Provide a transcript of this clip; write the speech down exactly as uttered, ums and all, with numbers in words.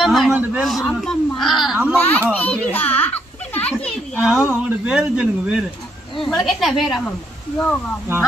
ஆமா, அந்த பேரு சொல்லுங்க. அம்மம்மா. ஆமா, உங்களோட பேரு சொல்லுங்க, பேரு. உங்களுக்கு என்ன பேர்? ஆமாம். யோகா.